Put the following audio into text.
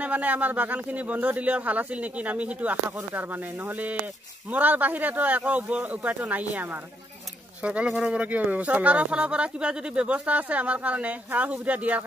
মানে আমাৰ বাগানখিনি বন্ধ দিলেও ভাল আছিল নেকি, আমি সেইটো আশা কৰোঁ তাৰমানে। নহ'লে মৰাৰ বাহিৰেতো একো উপায়তো নাইয়ে আমাৰ। চৰকাৰৰ ফালৰ পৰা কিবা ব্যৱস্থা? চৰকাৰৰ ফালৰ পৰা কিবা যদি ব্যৱস্থা আছে আমাৰ কাৰণে সা সুবিধা দিয়াৰ।